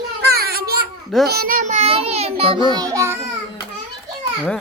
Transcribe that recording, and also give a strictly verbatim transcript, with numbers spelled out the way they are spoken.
ഇത് തകു. ഏ.